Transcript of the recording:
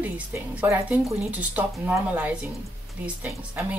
These things. But I think we need to stop normalizing these things. I mean,